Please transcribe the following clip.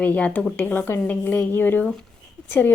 വയ്യാത്ത കുട്ടികളൊക്കെ ഉണ്ടെങ്കിൽ ഈ ഒരു ചെറിയ.